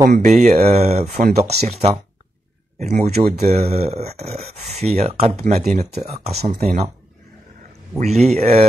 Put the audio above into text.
بفندق سيرتا الموجود في قلب مدينة قسنطينة، واللي.